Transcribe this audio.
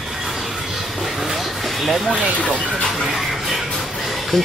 뭐야? 레모네이드 엄청 크네. 큰.